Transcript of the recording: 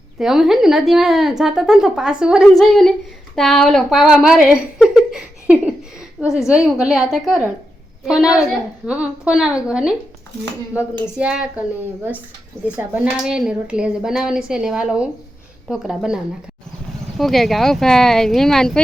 તે અમે હે ને નદીમાં જતા હતા ને તો પાછું વળીને જોયું ને ત્યાં ઓલો પાવા મારે. પછી જોયું કે લે આ તો કરણ ફોન આવે ગયો. હા, ફોન આવે ગયો હે ને. મગનું શાક અને બસ દિશા બનાવે ને રોટલી હજુ બનાવવાની છે ને વાલો હું ઢોકળા બનાવી નાખા. શું કે આવો ભાઈ મહેમાન.